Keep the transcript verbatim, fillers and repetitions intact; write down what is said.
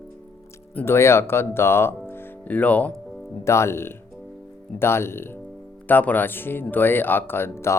দয়ে আকার দা ল, দাল, দাল। তারপর আছে দয়ে আকার দা।